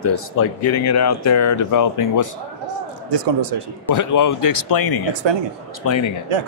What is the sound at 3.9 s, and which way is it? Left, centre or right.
A man's voice, left.